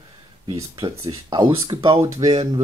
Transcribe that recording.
wie es plötzlich ausgebaut werden